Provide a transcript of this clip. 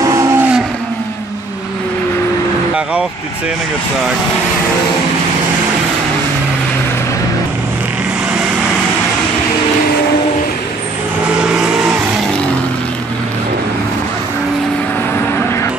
Er raucht, die Zähne gezeigt.